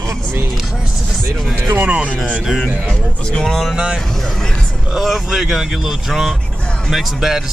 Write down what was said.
I mean, they don't. What's going on tonight, dude? What's going on tonight? Hopefully you're gonna get a little drunk, make some bad